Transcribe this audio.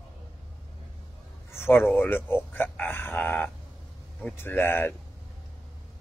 Faroole oo ka ahaa Puntland.